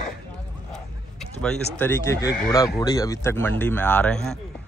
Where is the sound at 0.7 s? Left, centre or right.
Centre.